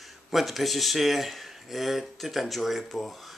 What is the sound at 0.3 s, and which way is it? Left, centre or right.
Speech, centre.